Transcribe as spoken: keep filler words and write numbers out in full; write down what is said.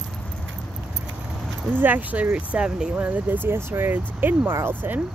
This is actually Route seventy, one of the busiest roads in Marlton.